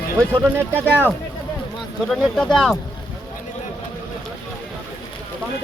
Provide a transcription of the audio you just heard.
ওই ছোট নেটটা দাও, ছোট নেটটা দাও।